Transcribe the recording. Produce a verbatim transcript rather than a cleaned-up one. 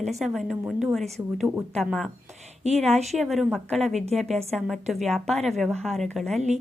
ಕೆಲಸವನ್ನು ಮುಂದುವರಿಸುವುದು ಉತ್ತಮ. ಈ ರಾಶಿಯವರು ಮಕ್ಕಳ ವಿದ್ಯಾಭ್ಯಾಸ ಮತ್ತು ವ್ಯಾಪಾರ ವ್ಯವಹಾರಗಳಲ್ಲಿ.